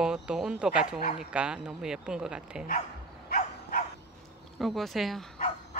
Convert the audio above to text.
또 온도가 좋으니까 너무 예쁜 것 같아요. 이거 보세요.